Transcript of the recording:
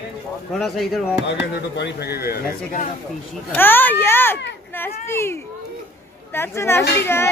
थोड़ा सा इधर आओ। आगे अंदर तो पानी फेंकेगा यार। ऐसे करेगा पीछे का। Oh, yuck! Nasty. That's so nasty, guys.